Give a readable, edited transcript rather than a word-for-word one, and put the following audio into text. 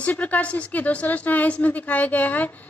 इसी प्रकार से इसकी दो संरचनाएं इसमें दिखाया गया है।